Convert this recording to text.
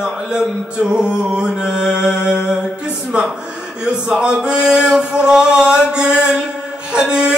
علمتونك. اسمع، يصعب فراق الحنين.